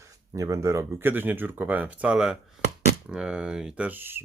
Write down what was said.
Nie będę robił. Kiedyś nie dziurkowałem wcale i też.